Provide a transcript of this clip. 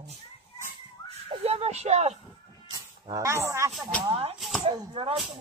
እየመሸ።